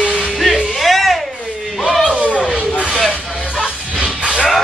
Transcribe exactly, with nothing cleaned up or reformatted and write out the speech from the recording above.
Hey!